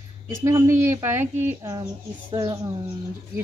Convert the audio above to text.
इसमें हमने ये पाया कि ये।